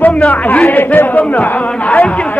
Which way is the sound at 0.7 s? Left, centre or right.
Left.